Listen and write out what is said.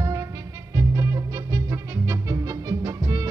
(no speech)